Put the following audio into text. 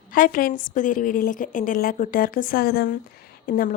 Hi friends, പുതിയൊരു വീഡിയോയിലേക്ക് എന്റെ എല്ലാ കൂട്ടുകാർക്കും സ്വാഗതം. ഇന്ന് നമ്മൾ